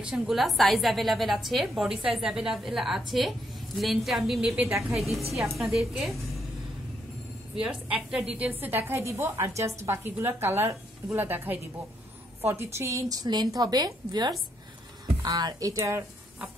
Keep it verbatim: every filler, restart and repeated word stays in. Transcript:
গুলা size available আছে, body size available আছে। লেন্থটা আমি মেপে দেখাই দিচ্ছি আপনাদেরকে ভিউয়ার্স, একটা ডিটেলসে দেখাই দিব আর জাস্ট বাকিগুলা কালার গুলা দেখাই দিব। Forty three inch length হবে ভিউয়ার্স। আর এটার।